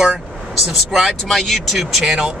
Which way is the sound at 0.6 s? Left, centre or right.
Centre.